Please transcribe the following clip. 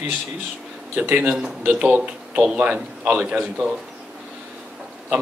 Edificis que tenen de tot, tot l'any, o de quasi tot.